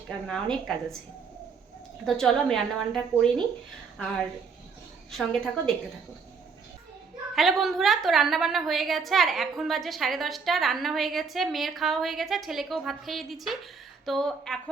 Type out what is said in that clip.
না, অনেক কাজ আছে। তো চলো আমি রান্নাবান্নাটা করে নিই, আর সঙ্গে থাকো, দেখতে থাকো। হ্যালো বন্ধুরা, তো রান্না বান্না হয়ে গেছে, আর এখন বাজে 10:30। রান্না হয়ে গেছে, মেয়ের খাওয়া হয়ে গেছে, ছেলেকেও ভাত খাইয়ে দিচ্ছি। তো এখন।